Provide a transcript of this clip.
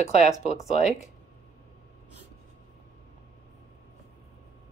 The clasp looks like.